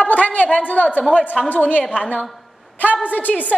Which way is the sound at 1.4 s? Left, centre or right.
Centre.